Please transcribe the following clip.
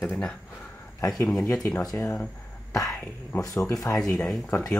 Bên nào. Đấy, khi mình nhấn yes thì nó sẽ tải một số cái file gì đấy còn thiếu.